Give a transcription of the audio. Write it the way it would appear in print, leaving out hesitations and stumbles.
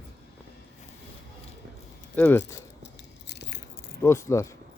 Evet. Dostlar.